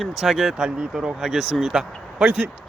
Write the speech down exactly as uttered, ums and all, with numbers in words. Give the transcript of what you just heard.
힘차게 달리도록 하겠습니다. 화이팅!